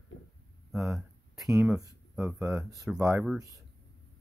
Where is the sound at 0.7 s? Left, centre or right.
Centre.